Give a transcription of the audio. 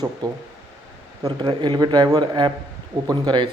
शकतो. तर railway driver app open करायचं.